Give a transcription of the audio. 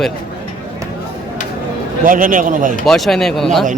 বয়স হয়নি এখনো ভাই। বয়স হয়নি এখনো না? ভাই।